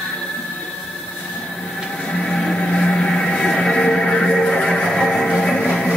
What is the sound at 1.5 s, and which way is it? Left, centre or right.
Train, centre.